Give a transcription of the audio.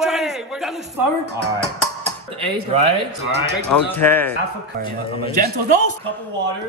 That looks flour. All right. The eggs, right? All right. Okay. Gentle, no. Cup of water.